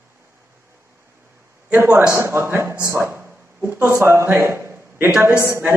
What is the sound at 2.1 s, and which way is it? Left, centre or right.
A man's voice, right.